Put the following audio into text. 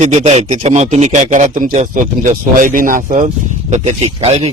देत आहे. त्याच्यामुळे तुम्ही काय करा, तुमच्या सोयाबीन असेल तर त्याची काळजी.